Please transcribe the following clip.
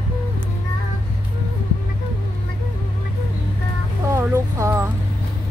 โอ้ลูกคอ